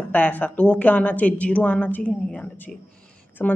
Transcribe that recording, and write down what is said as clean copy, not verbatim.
सकता है ऐसा, तो वो क्या आना चाहिए, जीरो आना चाहिए, नहीं आना चाहिए। समझ।